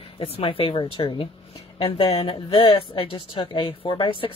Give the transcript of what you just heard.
It's my favorite tree. And then this, I just took a 4x6